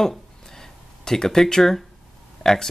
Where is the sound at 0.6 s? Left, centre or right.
Centre.